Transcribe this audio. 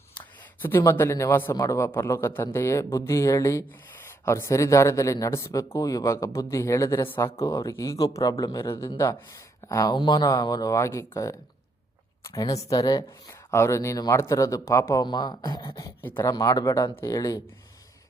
ಸ್ತುತಿಮಧ್ಯದಲ್ಲಿ ನಿವಾಸ ಮಾಡುವ ಪರಲೋಕ ತಂದೆಯೇ, ಬುದ್ಧಿ ಹೇಳಿ ಅವ್ರ ಸರಿದಾರದಲ್ಲಿ ನಡೆಸಬೇಕು. ಇವಾಗ ಬುದ್ಧಿ ಹೇಳಿದರೆ ಸಾಕು. ಅವ್ರಿಗೆ ಈಗೋ ಪ್ರಾಬ್ಲಮ್ ಇರೋದ್ರಿಂದ ಅವಮಾನವಾಗಿ ಎಣಿಸ್ತಾರೆ ಅವರು. ನೀನು ಮಾಡ್ತಿರೋದು ಪಾಪಮ್ಮ, ಈ ಥರ ಮಾಡಬೇಡ ಅಂತ ಹೇಳಿ.